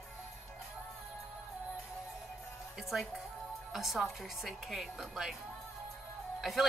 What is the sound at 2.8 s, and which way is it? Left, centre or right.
Speech, centre.